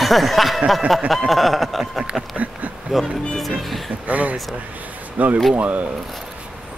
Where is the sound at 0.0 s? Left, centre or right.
Centre.